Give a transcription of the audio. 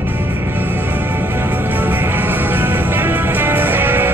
(no speech)